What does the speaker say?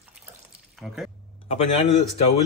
okay, അപ്പം ഞാനിത് സ്റ്റൗവിൽ